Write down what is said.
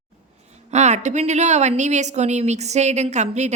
ఆ అట్టుపిండిలో అవన్నీ వేసుకొని మిక్స్ చేయడం కంప్లీట్.